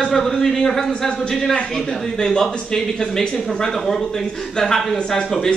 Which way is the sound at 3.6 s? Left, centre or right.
Centre.